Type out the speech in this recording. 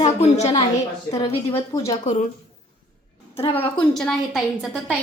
हा कुंचन आहे, तर विधिवत पूजा करून. तर हा बघा कुंचन आहे ताईंचा. तर ताई.